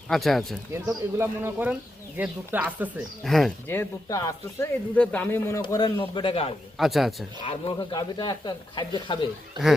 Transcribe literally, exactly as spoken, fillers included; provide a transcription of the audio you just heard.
আচ্ছা আচ্ছা। কিন্তু এগুলা মনে করেন যে দুধটা আসতেছে, হ্যাঁ। যে দুধটা আসতেছে এই দুধের দামই মনে করেন নব্বই টাকা আসবে। আচ্ছা আচ্ছা। আর মনে করেন গাভীটা একটা খাদ্য খাবে। হ্যাঁ।